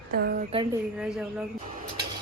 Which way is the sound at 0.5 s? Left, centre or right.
Centre.